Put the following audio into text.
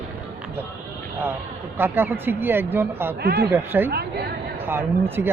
যাক, তো কাকা হচ্ছে গিয়ে একজন ক্ষুদ্র ব্যবসায়ী, আর উনি হচ্ছে গিয়ে।